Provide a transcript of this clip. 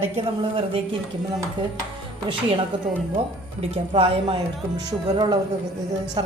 ഇടയ്ക്ക് നമ്മൾ വെറുതെയൊക്കെ ഇരിക്കുമ്പോൾ നമുക്ക് ഒരു ക്ഷീണമൊക്കെ തോന്നുമ്പോൾ കുടിക്കാം. പ്രായമായവർക്കും ഷുഗറുള്ളവർക്കൊക്കെ ഇത്.